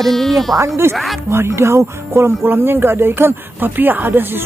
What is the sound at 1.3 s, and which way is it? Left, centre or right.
Speech, right.